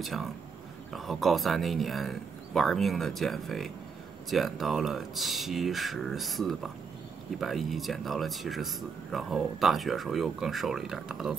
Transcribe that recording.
强，然后高三那年玩命的减肥，减到了74吧，110减到了74，然后大学的时候又更瘦了一点，达到。